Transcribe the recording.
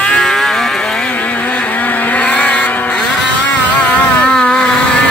(no speech)